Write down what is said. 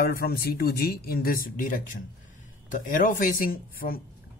From C to G in this direction. The arrow facing from